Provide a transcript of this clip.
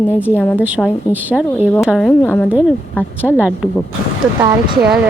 যে আমাদের স্বয়ং ঈশ্বর এবং স্বয়ং আমাদের বাচ্চা লাড্ডু গোপাল। তো তার খেয়াল।